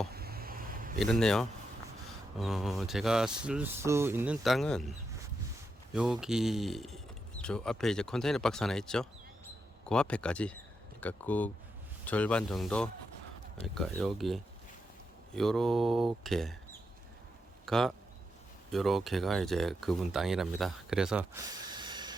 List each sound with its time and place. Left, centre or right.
0.1 s vehicle: right
0.9 s speech: centre
5.9 s speech: centre
17.7 s a man's voice: centre